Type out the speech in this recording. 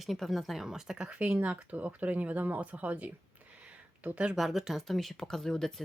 Niepewna znajomość, taka chwiejna, o której nie wiadomo, o co chodzi. Tu też bardzo często mi się pokazują decyzje.